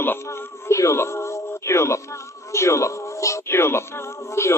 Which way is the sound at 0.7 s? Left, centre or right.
Left.